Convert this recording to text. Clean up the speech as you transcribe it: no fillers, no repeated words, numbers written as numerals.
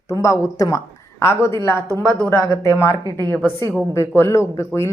ತುಂಬ ಉತ್ತಮ. ಆಗೋದಿಲ್ಲ, ತುಂಬ ದೂರ ಆಗುತ್ತೆ ಮಾರ್ಕೆಟಿಗೆ, ಬಸ್ಸಿಗೆ ಹೋಗಬೇಕು, ಅಲ್ಲಿ ಹೋಗಬೇಕು, ಇಲ್ಲಿ.